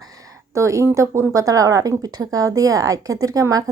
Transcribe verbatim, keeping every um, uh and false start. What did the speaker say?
ᱛᱚ ᱤᱧ ᱛᱚ ᱯᱩᱱ ᱯᱟᱛᱲᱟ ᱚᱲᱟᱜ ᱨᱤᱧ ᱯᱤᱴᱷᱟᱹ ᱠᱟᱣᱫᱮᱭᱟ ᱟᱡ ᱠᱷᱟᱹᱛᱤᱨ ᱜᱮ ᱢᱟ।